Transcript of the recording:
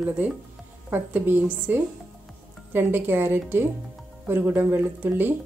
ഉള്ളത് 10 beans, 2 carrot, ഒരു കുടം വെളുത്തുള്ളി.